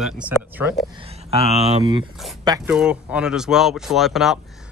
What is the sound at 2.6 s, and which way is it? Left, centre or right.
Speech, centre.